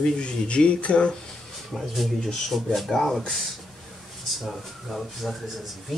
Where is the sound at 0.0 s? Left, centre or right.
Left.